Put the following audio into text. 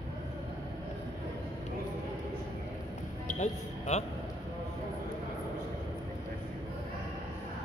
А?